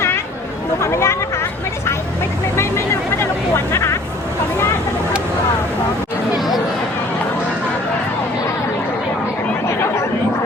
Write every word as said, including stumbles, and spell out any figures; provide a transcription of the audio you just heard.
หนูขออนุญาตนะคะ ไม่ได้ใช้ไม่ไม่ไม่ไม่ไม่ไม่ได้รบกวนนะคะ ขออนุญาต